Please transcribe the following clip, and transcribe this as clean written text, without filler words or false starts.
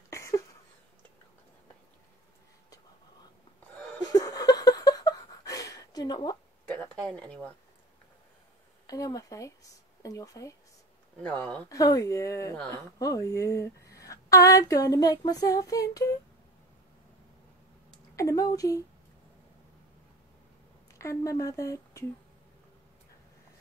Do not what? Get that paint anywhere. Only on my face and your face. No. Oh yeah. No. Oh yeah. I'm gonna make myself into an emoji. And my mother too.